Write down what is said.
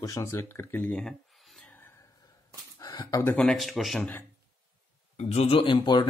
Question select करके लिए हैं। अब देखो नेक्स्ट क्वेश्चन, जो जो इंपॉर्टेंट।